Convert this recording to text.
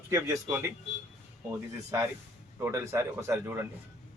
Subscribe చేసుకోండి. Oh, this is saree, total saree ఒకసారి చూడండి.